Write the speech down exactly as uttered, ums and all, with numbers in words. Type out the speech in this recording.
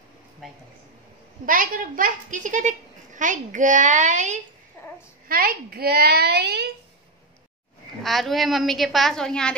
Bye करो, bye करो, bye. किसी का देख। Hi guys, hi guys. आरू है मम्मी के पास और यहाँ।